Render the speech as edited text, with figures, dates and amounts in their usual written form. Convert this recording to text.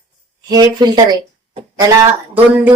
हे फिल्टर आहे, त्याला 2 दिवस.